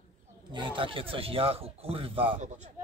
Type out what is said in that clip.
Nie takie coś Yahoo, kurwa.